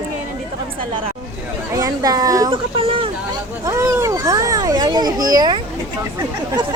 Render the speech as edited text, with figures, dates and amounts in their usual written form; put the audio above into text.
Ngayon nandito kami sa Larang. Ayan daw. Dito ka pala. Oh, hi. Are you here?